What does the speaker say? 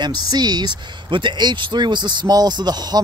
AMCs, but the H3 was the smallest of the